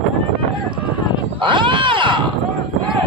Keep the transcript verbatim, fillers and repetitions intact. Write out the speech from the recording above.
ఆ!